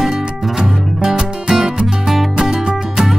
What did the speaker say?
(no speech)